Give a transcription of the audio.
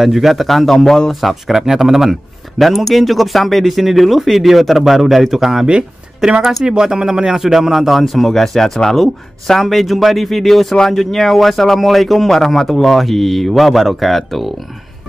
Dan juga tekan tombol subscribe-nya teman-teman. Dan mungkin cukup sampai di sini dulu video terbaru dari Tukang AB. Terima kasih buat teman-teman yang sudah menonton. Semoga sehat selalu. Sampai jumpa di video selanjutnya. Wassalamualaikum warahmatullahi wabarakatuh.